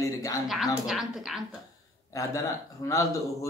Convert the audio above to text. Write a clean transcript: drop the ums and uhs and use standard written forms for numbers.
Yiri gacan. Gacanta, gacanta, gacanta. Haddana Ronaldo oo.